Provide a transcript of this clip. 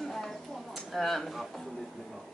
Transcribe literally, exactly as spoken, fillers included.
Um,